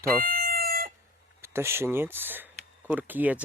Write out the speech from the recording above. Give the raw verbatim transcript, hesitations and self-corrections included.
To ptaszyniec. Kurki jedzą.